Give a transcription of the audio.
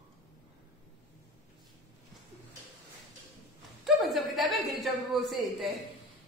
Tu pensavi davvero che io avevo sete?